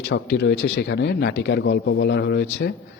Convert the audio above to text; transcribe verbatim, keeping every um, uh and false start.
ছকটি রয়েছে সেখানে নাটিকার গল্প বলা রয়েছে।